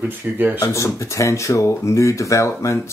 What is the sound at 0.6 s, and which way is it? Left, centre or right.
Speech, left.